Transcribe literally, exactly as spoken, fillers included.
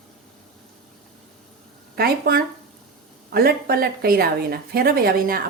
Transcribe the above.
કાંઈ પણ અલટ પલટ કર્યા વિના, ફેરવ્યા વિના.